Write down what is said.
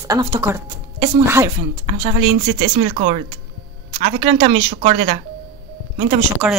أنا افتكرت اسمه ال Hierophant، أنا مش عارفه ليه نسيت اسم ال card. على فكرة انت مش في ال card ده، انت مش في ال card.